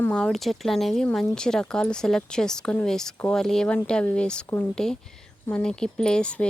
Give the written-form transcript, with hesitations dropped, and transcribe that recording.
మామిడి చెట్లు అనేవి మంచి రకాలు సెలెక్ట్ చేసుకొని వేసుకోవాలి. ఏవంటే అవి వేసుకుంటే మనకి ప్లేస్.